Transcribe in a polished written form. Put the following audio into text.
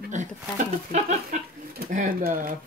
And